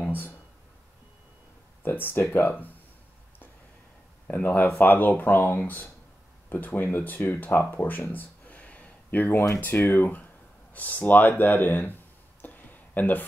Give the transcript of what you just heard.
That stick up, and they'll have 5 little prongs between the two top portions. You're going to slide that in, and the